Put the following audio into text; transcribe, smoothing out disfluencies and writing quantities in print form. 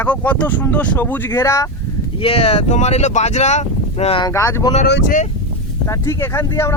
দেখো কত সুন্দর সবুজ ঘেরা তোমার এলো বাজরা গাছ বোনা রয়েছে। তা ঠিক এখান দিয়ে আমরা।